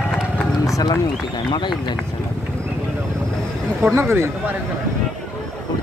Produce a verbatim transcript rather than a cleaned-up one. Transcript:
सलामी होती काय? मागा एक झाली सलामी. मग फोडणार कधी?